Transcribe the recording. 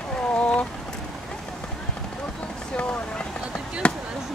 Oh. Non funziona.